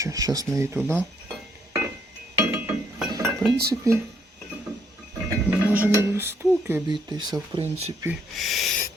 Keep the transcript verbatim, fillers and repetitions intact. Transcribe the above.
Сейчас ми її туди. В принципі, ми можемо і без втулки обійтися, в принципі.